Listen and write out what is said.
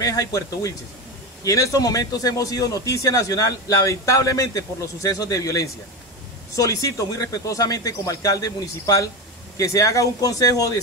Y Puerto Wilches. Y en estos momentos hemos sido noticia nacional, lamentablemente, por los sucesos de violencia. Solicito muy respetuosamente como alcalde municipal que se haga un consejo de